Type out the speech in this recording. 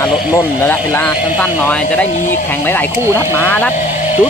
ลดล่นแล้วละเวลาสั้นๆหน่อยจะได้มีแข่งหลายๆคู่นะครับมาแล้ว